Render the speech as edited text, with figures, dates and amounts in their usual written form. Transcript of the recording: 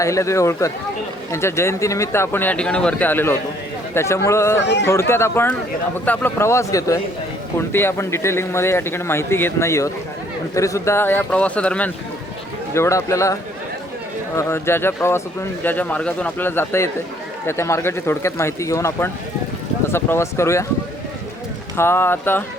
अहिल्यादेवी होळकर यांच्या जयंतीनिमित्त आपण या ठिकाणी वरती आलेलो होतो. त्याच्यामुळं थोडक्यात आपण फक्त आपला प्रवास घेतो आहे, कोणतीही आपण डिटेलिंगमध्ये या ठिकाणी माहिती घेत नाही आहोत. पण तरीसुद्धा या प्रवासादरम्यान जेवढं आपल्याला ज्या ज्या प्रवासातून, ज्या ज्या मार्गातून आपल्याला जाता येते, त्या त्या मार्गाची थोडक्यात माहिती घेऊन आपण तसा प्रवास करूया. हा आता.